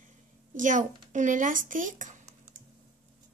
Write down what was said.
Hi ha un elàstic.